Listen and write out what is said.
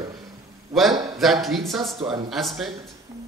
Well, that leads us to an aspect.